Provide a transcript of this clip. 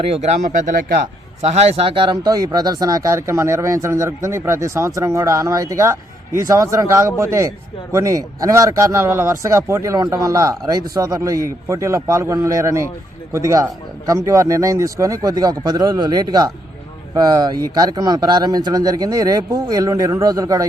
మరియు గ్రామ పెద్దల యొక్క సహాయ సహకారంతో ఈ ప్రదర్శన కార్యక్రమం నిర్వహించడం జరుగుతుంది. ప్రతి సంవత్సరం కూడా ఆనవాయితీగా ఈ సంవత్సరం కాకపోతే కొన్ని అనివార్య కారణాల వల్ల వరుసగా పోటీలు ఉండటం వల్ల రైతు సోదరులు ఈ పోటీల్లో పాల్గొనలేరని కొద్దిగా కమిటీ వారు నిర్ణయం తీసుకొని కొద్దిగా ఒక 10 రోజులు లేటుగా ఈ కార్యక్రమాన్ని ప్రారంభించడం జరిగింది. రేపు ఎల్లుండి 2 రోజులు కూడా.